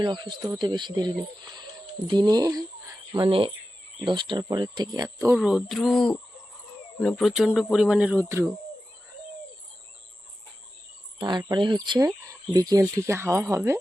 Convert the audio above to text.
অসুস্থ হতে বেশি দেরি নেই। দিনে মানে 10টার পরের থেকে এত রোদ্রু, মানে প্রচণ্ড পরিমাণে রোদ্রু। তারপরে হচ্ছে বিকেল থেকে হাওয়া হবে।